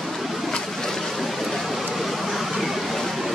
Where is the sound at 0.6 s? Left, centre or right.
Centre.